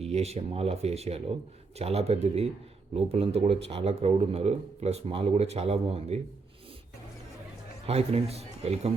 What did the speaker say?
Asia mall of ఏషియాలో చాలా పెద్దది. లోపలంతా కూడా చాలా క్రౌడ్ ఉన్నారు. ప్లస్ మాల్ కూడా చాలా బాగుంది. Hi friends, welcome.